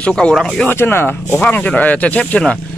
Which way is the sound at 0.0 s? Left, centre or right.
Centre.